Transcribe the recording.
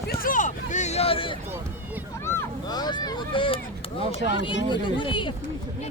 Пішов! Іди, Ярик! Наш молодець! Наш аут, молодець.